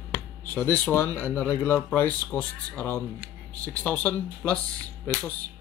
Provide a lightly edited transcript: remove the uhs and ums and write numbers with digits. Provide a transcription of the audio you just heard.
So this one, and a regular price costs around 6,000 plus pesos.